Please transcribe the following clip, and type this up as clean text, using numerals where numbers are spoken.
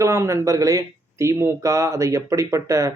நண்பர்களே, திமுக அதை எப்படிப்பட்ட